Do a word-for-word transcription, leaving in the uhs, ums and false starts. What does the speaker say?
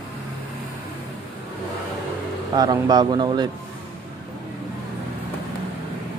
Parang bago na ulit.